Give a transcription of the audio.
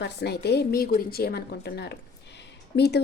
Person అయితే మీ గురించి ఏమనుకుంటున్నారు? మీతో?